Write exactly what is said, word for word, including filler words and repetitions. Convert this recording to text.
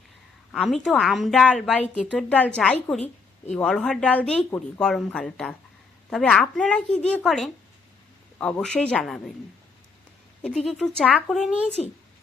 আমি তো আম ডাল বা এই তেঁতোর ডাল যাই করি, এই অড়হর ডাল দিয়েই করি গরমকালটা। তবে আপনারা কি দিয়ে করেন অবশ্যই জানাবেন। এদিকে একটু চা করে নিয়েছি।